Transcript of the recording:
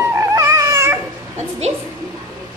What's this?